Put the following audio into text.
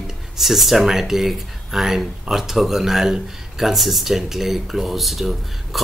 Systematic and orthogonal, consistently closed.